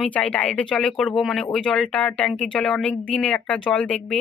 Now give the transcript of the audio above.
আমি চাই ডাইরেক্ট জলে করবো, মানে ওই জলটা ট্যাঙ্কির জলে অনেক দিনের একটা জল দেখবে।